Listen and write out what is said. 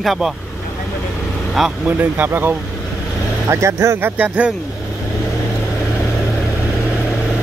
ครับบ่ เอามือหนึ่งครับแล้วเขา อาจารย์เทิงครับอาจารย์เทิง